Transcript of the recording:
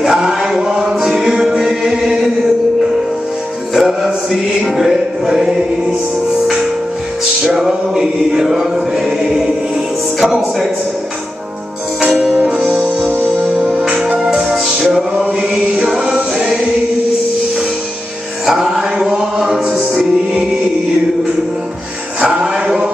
I want you in the secret place. Show me your face. Come on, saints. Show me your face. I want to see you. I want.